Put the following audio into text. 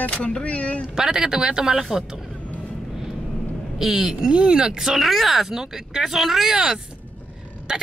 Sonríe. Párate que te voy a tomar la foto. Y no, que sonrías, no, que sonrías.